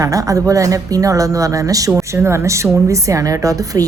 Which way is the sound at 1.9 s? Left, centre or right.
Right.